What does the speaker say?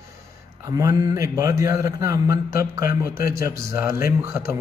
अमन, एक बात याद रखना, अमन तब कायम होता है जब ज़ालिम ख़त्म।